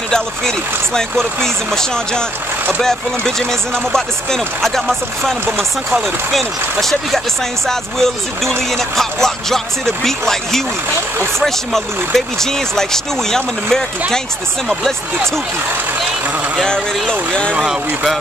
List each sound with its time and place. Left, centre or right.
0.9 s speech: centre
5.9 s speech: centre
6.8 s speech: centre
17.1 s speech: centre